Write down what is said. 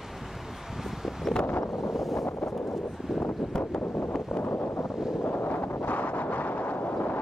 (no speech)